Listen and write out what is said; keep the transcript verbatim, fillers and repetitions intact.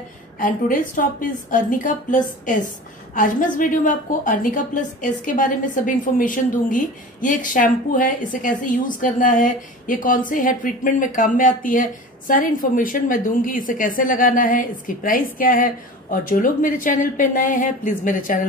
And today's topic is Arnica plus S. आज मैं इस वीडियो में आपको arnica plus S के बारे में सभी इन्फॉर्मेशन दूंगी। ये एक शैम्पू है, इसे कैसे यूज करना है, ये कौन से हेयर ट्रीटमेंट में काम में आती है, सारी इन्फॉर्मेशन मैं दूंगी। इसे कैसे लगाना है, इसकी प्राइस क्या है। और जो लोग मेरे चैनल पे नए हैं प्लीज मेरे चैनल।